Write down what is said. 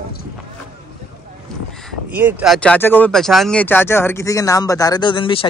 ये चाचा को भी पहचान गए, चाचा हर किसी के नाम बता रहे थे उस दिन भी।